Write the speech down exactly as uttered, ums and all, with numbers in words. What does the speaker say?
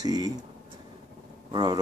See, we're out.